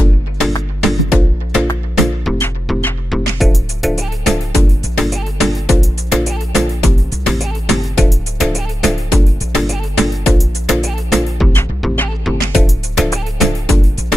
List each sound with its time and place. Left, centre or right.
0.5 s music: centre